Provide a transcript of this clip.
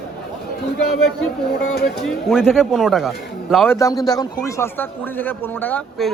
20 টাকা বেচছি, 15 টাকা বেচছি। 20 থেকে 15 টাকা। লাউয়ের দাম কিন্তু এখন খুবই সস্তা, 20 থেকে 15 টাকা পেয়ে।